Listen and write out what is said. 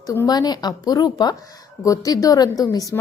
ತುಂಬಾ ಅಪರೂಪ, ಗೊತ್ತಿದ್ದವರಂತೂ ಮಿಸ್.